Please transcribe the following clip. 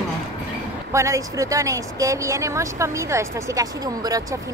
Bueno, disfrutones, qué bien hemos comido. Esto sí que ha sido un broche final.